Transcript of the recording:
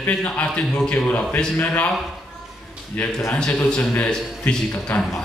Նա արդեն հոգևորապես մեռավ եւ դրանից հետո ծնվեց ֆիզիկական մահ։